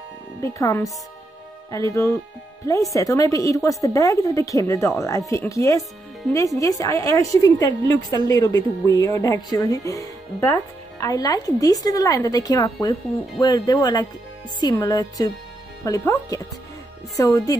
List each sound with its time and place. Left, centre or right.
0.4 s speech: centre